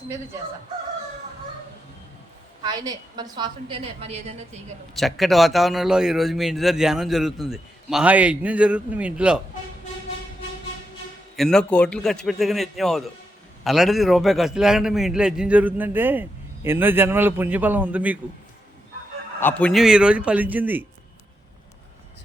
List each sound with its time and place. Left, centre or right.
2.6 s a woman's voice: centre
4.9 s a man's voice: centre
11.3 s a man's voice: centre
19.4 s a man's voice: centre